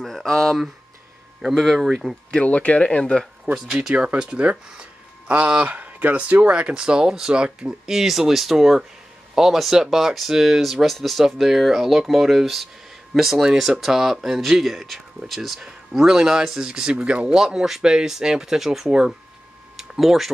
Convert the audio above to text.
I'll move over where you can get a look at it, and of course the GTR poster there. Got a steel rack installed, so I can easily store all my set boxes, rest of the stuff there, locomotives, miscellaneous up top, and the G-gauge, which is really nice. As you can see, we've got a lot more space and potential for more storage.